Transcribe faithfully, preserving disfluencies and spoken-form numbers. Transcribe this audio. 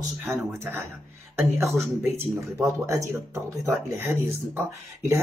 سبحانه وتعالى أني أخرج من بيتي من الرباط وآتي إلى الدار البيضاء، إلى هذه الزنقة، إلى.